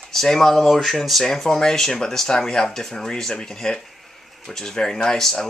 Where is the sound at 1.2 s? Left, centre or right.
Centre.